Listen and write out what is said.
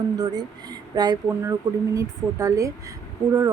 ধরে প্রায় 15-20 মিনিট ফোটালে পুরো।